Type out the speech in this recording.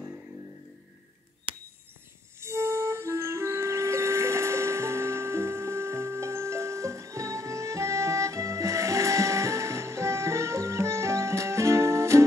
(no speech)